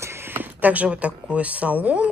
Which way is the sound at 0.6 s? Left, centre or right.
Right.